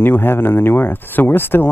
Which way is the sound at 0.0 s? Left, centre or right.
Left.